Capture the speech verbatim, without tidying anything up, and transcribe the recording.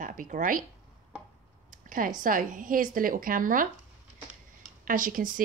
That'd be great. Okay, so here's the little camera. As you can see,